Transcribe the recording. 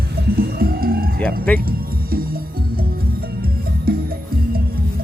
Siap, klik.